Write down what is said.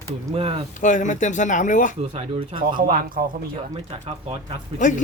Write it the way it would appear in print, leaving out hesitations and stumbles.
0เมื่อ เฮ้ยทำไมเต็มสนามเลยวะ สู่สายดูริชัน คอเขาวางคอเขามีเยอะ ไม่จ่ายค่าคอร์สการ์ด เฮ้ย